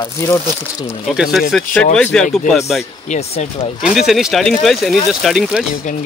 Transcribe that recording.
0 to 16. Okay, so set wise they have to buy. Yes, set wise. In this any starting price? Any just starting price? You can.